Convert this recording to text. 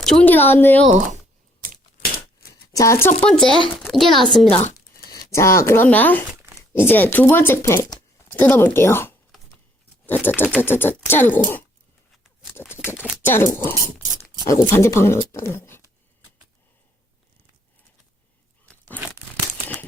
좋은 게 나왔네요. 자, 첫 번째 이게 나왔습니다. 자, 그러면 이제 두 번째 팩 뜯어볼게요. 짜짜짜짜짜짜 자르고, 짜짜짜짜 자르고. 아이고, 반대방으로 자르네.